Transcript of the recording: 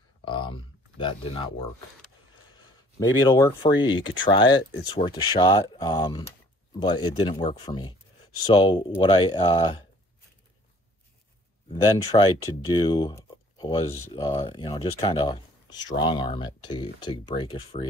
That did not work. Maybe it'll work for you. You could try it. It's worth a shot, but it didn't work for me. So what I then tried to do was, you know, just kind of strong arm it to break it free.